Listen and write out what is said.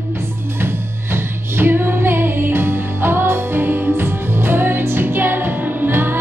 You make all things work together for my.